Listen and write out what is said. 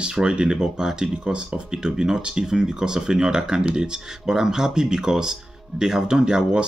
Destroy the Labour Party because of Peter Obi, not even because of any other candidates. But I'm happy because they have done their worst.